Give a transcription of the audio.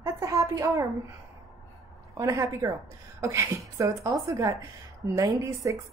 That's a happy arm on a happy girl. Okay, so it's also got 96